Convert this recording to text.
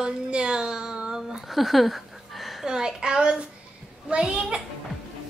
Numb. Like I was laying.